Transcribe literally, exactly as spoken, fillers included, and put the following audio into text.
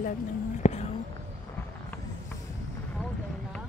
Lang ng mga tao.